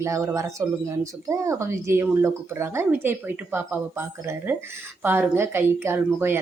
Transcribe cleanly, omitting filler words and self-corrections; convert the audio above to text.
அவரை வர சொல்லுங்கன்னு சொல்லிட்டு அப்போ விஜயும் உள்ளே கூப்பிட்றாங்க. விஜய் போயிட்டு பாப்பாவை பார்க்குறாரு. பாருங்கள், கை கால் முகம்.